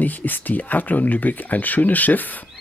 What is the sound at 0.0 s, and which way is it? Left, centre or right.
Speech, left.